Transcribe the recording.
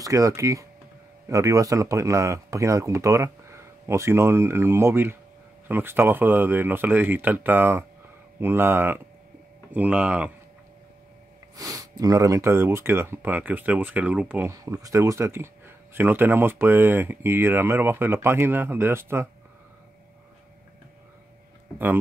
Búsqueda aquí arriba está en la página de computadora, o si no en el móvil, solo que está abajo de Nostalgia Digital está una herramienta de búsqueda para que usted busque el grupo, lo que usted guste aquí. Si no tenemos, puede ir a mero abajo de la página de esta.